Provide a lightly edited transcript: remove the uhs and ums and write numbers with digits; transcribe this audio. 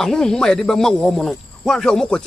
Ahonhom a yɛde bɛma wɔn no, wɔanhwɛ wɔn kɔ.